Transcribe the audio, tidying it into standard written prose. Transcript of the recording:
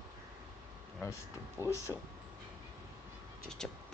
Nuestro puso.